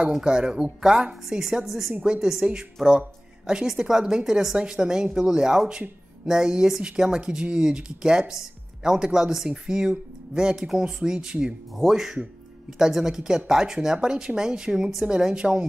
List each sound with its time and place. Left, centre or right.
0.2 s speech: centre
1.3 s chopping: centre
2.4 s speech: centre
11.7 s chopping: centre
12.2 s speech: centre